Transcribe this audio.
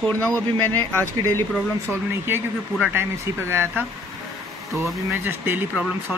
For now अभी मैंने आज की daily problem solve नहीं किया क्योंकि पूरा टाइम इसी पे गया था, तो अभी मैं just daily problem solve.